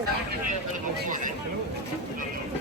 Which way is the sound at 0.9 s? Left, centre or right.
Right.